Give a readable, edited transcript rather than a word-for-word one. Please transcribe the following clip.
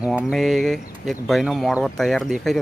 અમે એક ભાઈનો મોડવો તૈયાર દેખાઈ રહ્યો.